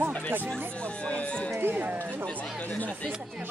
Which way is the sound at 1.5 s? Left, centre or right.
Right.